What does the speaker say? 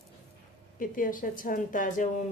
किती अशा छान ताज्या.